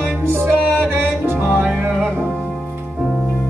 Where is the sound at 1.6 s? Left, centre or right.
Right.